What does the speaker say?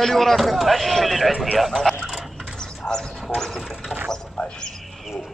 اللي وراك. اش اللي عندي.